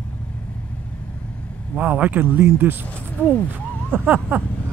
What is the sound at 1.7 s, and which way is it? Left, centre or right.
Speech, centre.